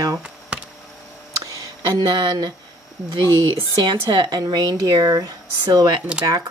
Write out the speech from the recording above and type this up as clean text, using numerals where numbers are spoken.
And then the Santa and reindeer silhouette in the background.